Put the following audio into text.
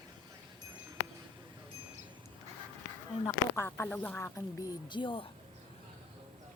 Ay naku, kakalog ang aking video.